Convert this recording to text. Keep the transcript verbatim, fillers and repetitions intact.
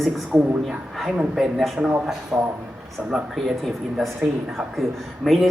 Music School เนี่ยให้มันเป็น national platform สำหรับ creative industry นะครับ คือไม่ได้